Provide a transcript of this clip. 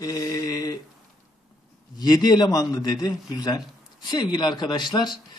7 elemanlı dedi. Güzel. Sevgili arkadaşlar.